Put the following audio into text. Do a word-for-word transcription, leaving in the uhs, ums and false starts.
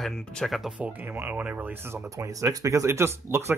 And check out the full game when it releases on the twenty-sixth, because it just looks like